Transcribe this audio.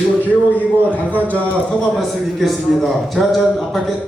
그리고 기호 2번 당선자 소감 말씀 있겠습니다. 제한잔 아파트.